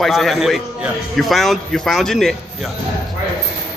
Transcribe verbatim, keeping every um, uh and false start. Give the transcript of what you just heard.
Fights at heavyweight. Yeah. You found you found your nick. Yeah.